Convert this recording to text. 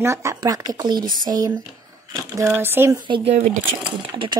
Not practically the same figure with the other.